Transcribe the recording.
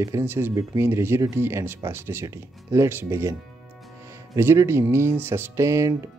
Differences between rigidity and spasticity. Let's begin. Rigidity means sustained